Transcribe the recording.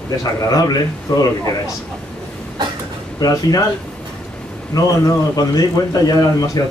Desagradable, todo lo que queráis. Pero al final, no, cuando me di cuenta ya era demasiado.